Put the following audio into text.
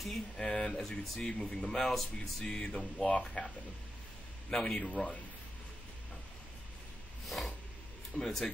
Key, and as you can see, moving the mouse, we can see the walk happen. Now we need to run. I'm going to take